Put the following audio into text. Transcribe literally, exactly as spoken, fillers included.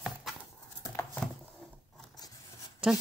Dun,